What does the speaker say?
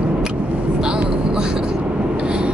So.